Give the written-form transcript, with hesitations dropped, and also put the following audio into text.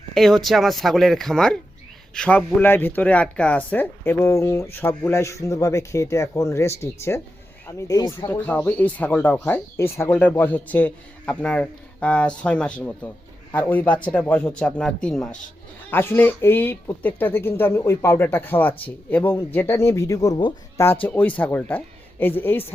এই হচ্ছে আমার ছাগলের খামার, সবগুলাই ভেতরে আটকা আছে এবং সবগুলাই সুন্দরভাবে খেয়ে এখন রেস্ট নিচ্ছে। আমি এই ওষুধটা খাওয়াবো, এই ছাগলটাও খায়। এই ছাগলটার বয়স হচ্ছে আপনার 6 মাসের মতো, আর ওই বাচ্চাটার বয়স হচ্ছে আপনার 3 মাস। আসলে এই প্রত্যেকটাতে কিন্তু আমি ওই পাউডারটা খাওয়াচ্ছি এবং যেটা নিয়ে ভিডিও করব তা হচ্ছে ওই ছাগলটা। এই যে এই।